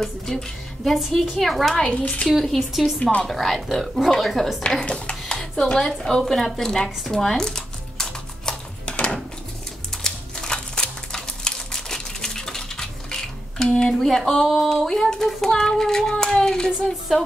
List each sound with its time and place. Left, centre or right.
0.0 s speech: centre
1.9 s speech: left
2.2 s speech: centre
4.6 s speech: left
5.4 s a sound: centre
10.0 s crumpling: centre
13.9 s speech: centre
14.9 s child singing: centre